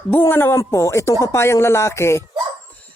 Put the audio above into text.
Bunga naman po, itong papayang lalaki.